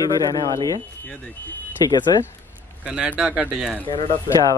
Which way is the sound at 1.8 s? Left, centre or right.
Left.